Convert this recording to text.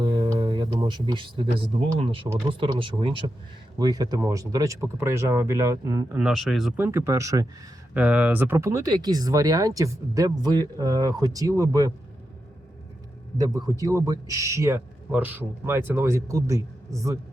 Я думаю, що більшість людей задоволена, що в одну сторону, що в іншу виїхати можна. До речі, поки проїжджаємо біля нашої зупинки першої, запропонуйте якісь з варіантів, де б ви хотіли би ще маршрут. Мається на увазі, куди з.